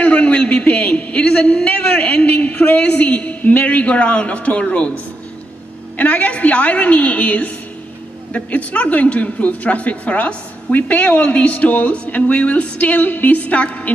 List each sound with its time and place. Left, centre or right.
0.0 s a sound: centre
1.2 s a woman's voice: centre
5.9 s a woman's voice: centre